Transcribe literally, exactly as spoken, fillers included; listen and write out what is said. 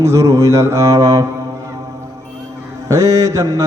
উনজুরু ইলাল আরাফ, এই জান্নাত।